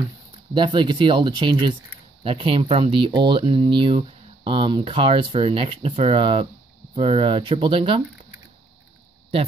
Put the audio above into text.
Definitely you can see all the changes that came from the old and the new cars for Triple Denka.